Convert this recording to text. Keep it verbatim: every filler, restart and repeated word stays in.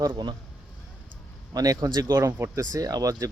পারবো না। মানে এখন যে গরম পড়তেছে, আবার যে।